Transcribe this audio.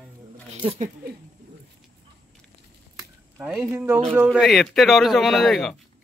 କାଇଁ ସେମିତି ଦଉଛ ଗୋଟେ? ଏତେ ଡରୁଛ ମନୋଜ ଭାଇ କଣ?